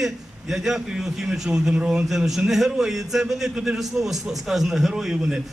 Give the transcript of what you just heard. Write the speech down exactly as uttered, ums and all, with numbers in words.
Я дякую Юхимичу Володимиру Валентиновичу. Не герої, це велике дуже слово сказано, герої вони.